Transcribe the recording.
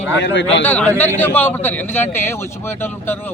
అందరికీ బాగుపడతారు. ఎందుకంటే వచ్చిపోయేటోళ్ళు ఉంటారు.